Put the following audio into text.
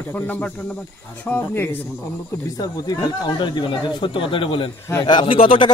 Phone number tone number সব নিয়ে গেছে। আমরা তো বিচারপতি খালি কাউন্টারে দিবেন না, যেটা সত্য কথাটা বলেন। আপনি কত টাকা?